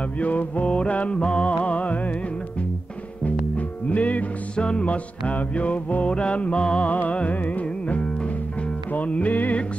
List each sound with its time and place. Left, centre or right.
0.2 s music: left
3.3 s music: left